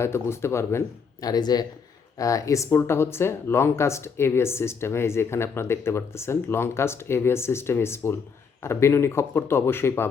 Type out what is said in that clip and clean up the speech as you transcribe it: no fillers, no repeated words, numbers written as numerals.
হয়তো বুঝতে পারবেন। আর এই যে স্পুলটা হচ্ছে long caste ABS system, এই যে এখানে আপনারা দেখতে পারতেছেন long cast ABS system spool. আর বিনুনি খপ্পর তো অবশ্যই পাবেন।